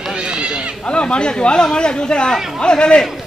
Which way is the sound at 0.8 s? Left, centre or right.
Left.